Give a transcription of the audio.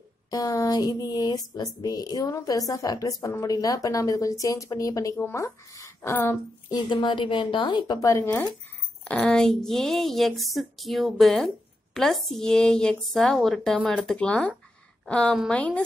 இது as plus B. இது ஒன்றும் பெருசாக ஃபேக்டரைஸ் பண்ண முடியல. அப்போ நாம் இதை கொஞ்சம் சேஞ்ச் பண்ணியே பண்ணிக்குவோமா? இது மாதிரி வேண்டாம். இப்போ பாருங்கள், ax cube plus ஏஎக்ஸாக ஒரு டேர்ம் எடுத்துக்கலாம். மைனஸ்.